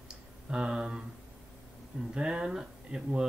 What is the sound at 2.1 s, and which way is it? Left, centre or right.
Speech, centre.